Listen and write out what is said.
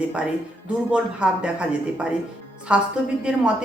পারে, দুর্বল ভাব দেখা যেতে পারে। স্বাস্থ্যবিদদের মতে।